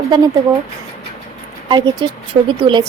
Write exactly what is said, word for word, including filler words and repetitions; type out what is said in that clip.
থেকেও আর কিছু ছবি তুলেছি।